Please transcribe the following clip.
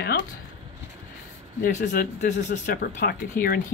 Out. This is a separate pocket here and